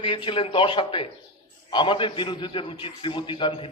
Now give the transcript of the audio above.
দিয়েছিলেন 10 হাতে। আমাদের বিরোধীদের উচিত শ্রীমতী গান্ধী।